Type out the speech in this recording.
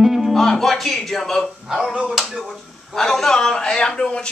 All right, what key, Jimbo? I don't know what you do. I don't know. Hey, I'm doing what you.